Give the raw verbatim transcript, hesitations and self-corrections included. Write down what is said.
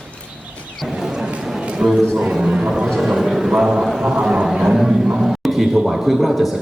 โดยทรงพระราชดำริว่าพระอารามนั้นมีมาก พิธีถวายเครื่องราชสัก